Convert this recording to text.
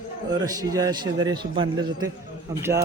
रस्सीच्या शेजारी असे बांधले जाते आमच्या.